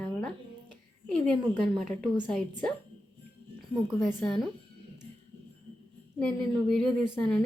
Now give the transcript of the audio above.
కూడా ఇదే ముగ్గు అనమాట. 2 సైడ్స్ ముగ్గు వేసాను. నేను నిన్ను వీడియో తీసానని.